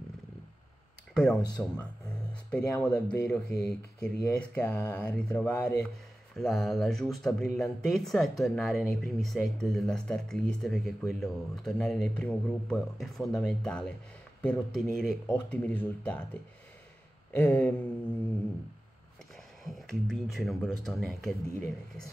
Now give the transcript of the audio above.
Però insomma, speriamo davvero che riesca a ritrovare la giusta brillantezza e tornare nei primi set della start list, perché quello, tornare nel primo gruppo è fondamentale per ottenere ottimi risultati. Chi vince non ve lo sto neanche a dire, perché.